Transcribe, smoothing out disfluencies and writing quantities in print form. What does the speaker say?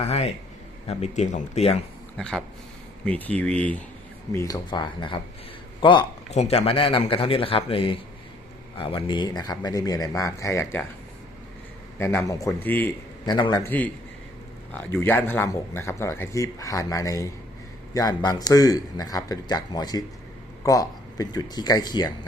ให้นะครับมีเตียงสองเตียงนะครับ มีทีวี มีโซฟานะครับ ก็คงจะมาแนะนำกันเท่านี้แหละครับใน วันนี้นะครับ ไม่ได้มีอะไรมากแค่อยากจะ แนะนำของคนที่แนะนำโรงแรมที่ อยู่ย่านพระราม6นะครับสำหรับใครที่ผ่านมาใน ย่านบางซื่อนะครับจตุจักรหมอชิดก็เป็นจุดที่ใกล้เคียง